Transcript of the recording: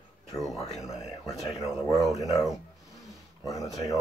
Too fucking many. We're taking over the world, you know. We're gonna take over.